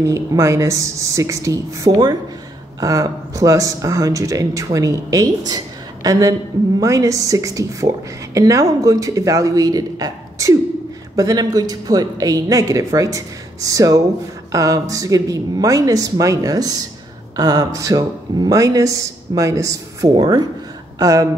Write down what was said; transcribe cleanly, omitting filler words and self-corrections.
Minus 64 plus 128, and then minus 64. And now I'm going to evaluate it at 2, but then I'm going to put a negative, right? So this is going to be minus minus, so minus minus 4.